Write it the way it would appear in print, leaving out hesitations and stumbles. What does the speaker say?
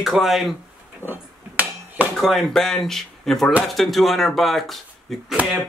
Decline, incline bench, and for less than 200 bucks, you can't